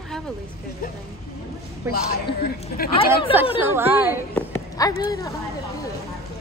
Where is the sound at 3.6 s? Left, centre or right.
Centre.